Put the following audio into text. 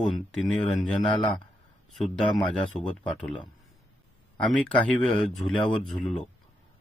तिने रंजनाला सुद्धा माझ्यासोबत पाठवलं. आम्ही काही वेळ झुल्यावर झुललो.